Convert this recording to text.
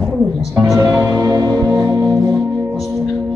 Ruilla se. Minä en vielä koska.